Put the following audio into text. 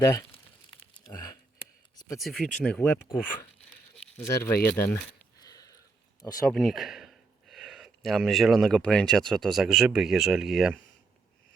Specyficznych łebków. Zerwę jeden osobnik. Nie mam zielonego pojęcia, co to za grzyby, jeżeli je